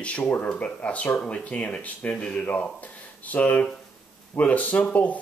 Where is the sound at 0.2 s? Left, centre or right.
Left.